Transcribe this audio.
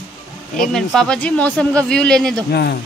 एक मिनट पापा जी, मौसम का व्यू लेने दो। हाँ।